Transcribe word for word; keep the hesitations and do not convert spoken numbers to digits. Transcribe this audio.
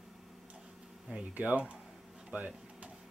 There you go. But